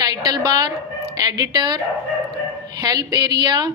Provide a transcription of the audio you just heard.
Title bar, editor, help area.